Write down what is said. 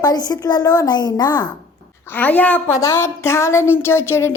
పరిస్థితులలోనైనా ఆయా పదార్థాల నుంచి వచ్చేటువంటి.